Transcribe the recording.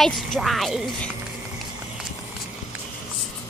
Drive.